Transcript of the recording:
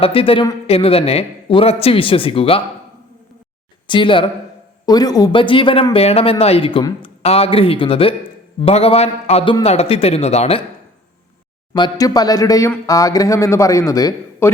നടത്തിത്തരും എന്ന് തന്നെ ഉറച്ചു വിശ്വസിക്കുക. ചിലർ ഒരു ഉപജീവനം വേണമെന്നായിരിക്കും ആഗ്രഹിക്കുന്നത്. ഭഗവാൻ അതും നടത്തിത്തരുന്നതാണ്. മറ്റു പലരുടെയും ആഗ്രഹമെന്ന് പറയുന്നത് ഒരു